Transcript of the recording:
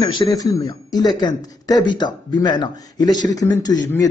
20% الا كانت ثابتة، بمعنى الا شريت المنتوج ب 100.